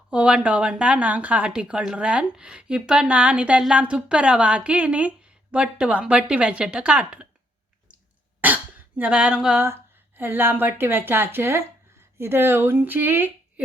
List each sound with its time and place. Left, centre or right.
0.1 s a woman's voice: centre
8.4 s speech: right
10.2 s a woman's voice: right